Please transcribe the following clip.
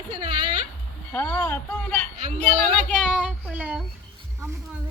হ্যাঁ, তোমরা গেল না কে কইলাম। আমি তোমার।